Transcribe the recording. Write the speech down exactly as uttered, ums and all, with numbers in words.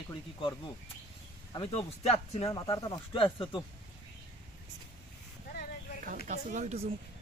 করি কি করব আমি তো বুঝতে পারছি না, মাথাটা নষ্ট আসছে তো। কাছে যাও একটু জুম।